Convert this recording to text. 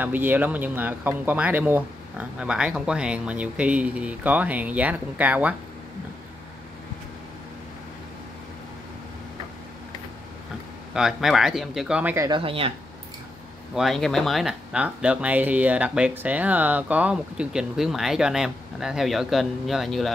Làm video lắm nhưng mà không có máy để mua, máy bãi không có hàng, mà nhiều khi thì có hàng giá nó cũng cao quá. Rồi máy bãi thì em chỉ có mấy cây đó thôi nha. Qua những cái máy mới nè đó, đợt này thì đặc biệt sẽ có một cái chương trình khuyến mãi cho anh em đã theo dõi kênh như là.